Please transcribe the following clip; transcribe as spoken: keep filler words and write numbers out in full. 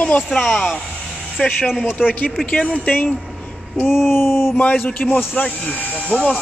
Vou mostrar fechando o motor aqui, porque não tem o mais o que mostrar aqui. Vou mostrar.